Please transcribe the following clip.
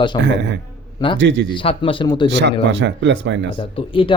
সম্ভব না? জি জি জি। 7 মাসের মতোই ধরে নিলাম। 7 মাস, হ্যাঁ, প্লাস মাইনাস। আচ্ছা, তো এটা।